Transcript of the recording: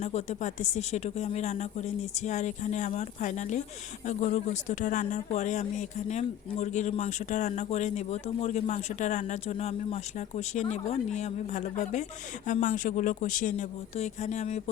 করতে পারতেছি সেটুকুই আমি রান্না করে নিচ্ছি। আর এখানে আমার ফাইনালি গরুর গোস্তটা রান্নার পরে আমি এখানে মুরগির মাংসটা রান্না করে নেব। তো মুরগির মাংসটা রান্নার জন্য আমি মশলা কষিয়ে নেব, নিয়ে আমি ভালোভাবে মাংসগুলো কষিয়ে নেব। তো এখানে আমি